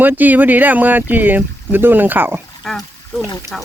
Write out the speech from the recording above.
เมื่อจีพอดีได้เมื่อจีอยู่ตู้หนึ่งเข่า อ้าวตู้หนึ่งเขา